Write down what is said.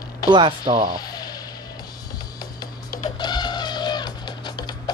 Blast off!